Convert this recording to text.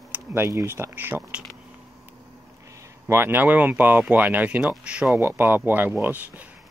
They used that shot. Right, now we're on barbed wire. Now, if you're not sure what barbed wire was,